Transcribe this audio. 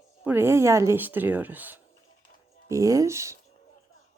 Buraya yerleştiriyoruz. 1.